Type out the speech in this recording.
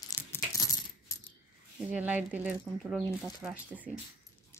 এই যে লাইট দিলে এরকম তো রঙিন পাথর আসতেছে।